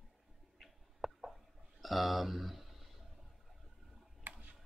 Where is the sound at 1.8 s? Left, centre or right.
Centre.